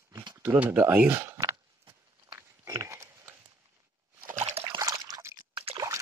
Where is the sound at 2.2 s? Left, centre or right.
Right.